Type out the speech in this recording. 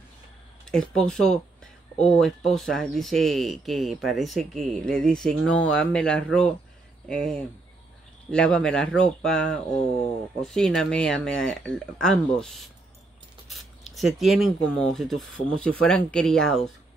Esposo o esposa, dice que parece que le dicen: no, hazme el arroz, lávame la ropa o cocíname, hazme, ambos se tienen como si fueran criados.